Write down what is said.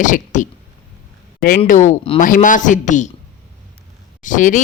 శక్తి. 2. మహిమాసిద్ధి.